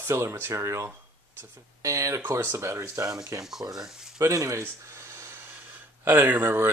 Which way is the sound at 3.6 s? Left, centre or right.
Right.